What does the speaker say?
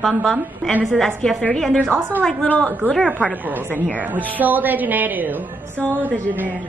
Bum Bum. And this is SPF 30, and there's also like little glitter particles in here, which Sol de Janeiro. Sol de Janeiro.